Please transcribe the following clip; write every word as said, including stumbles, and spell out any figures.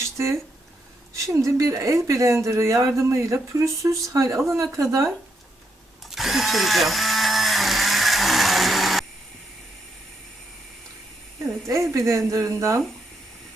Şimdi bir el blenderı yardımıyla pürüzsüz hal alana kadar geçireceğim. Evet, el blenderından.